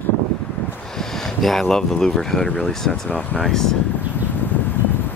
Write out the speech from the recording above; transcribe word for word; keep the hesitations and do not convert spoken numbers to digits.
Yeah, I love the louvered hood. It really sets it off nice.